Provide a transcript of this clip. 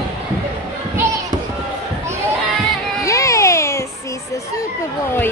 Yes, he's a super boy.